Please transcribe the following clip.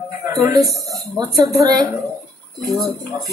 40 বছর ধরে।